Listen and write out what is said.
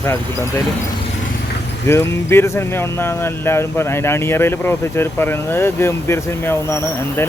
സാധിക്കുള്ളൂ. എന്തായാലും ഗംഭീര സിനിമയാവുന്നതാണ് എല്ലാവരും പറയുന്നത്. അതിന്റെ അണിയറയിൽ പ്രവർത്തിച്ചവർ പറയുന്നത് ഗംഭീര സിനിമയാവുന്നതാണ്. എന്തായാലും.